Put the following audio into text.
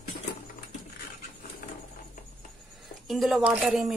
ఇందులో వాటర్ ఏమి